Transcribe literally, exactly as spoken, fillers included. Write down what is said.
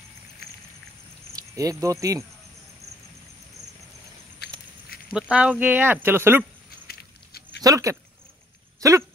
एक दो तीन। बताओगे यार। चलो सलूट, सलूट कर, सलूट।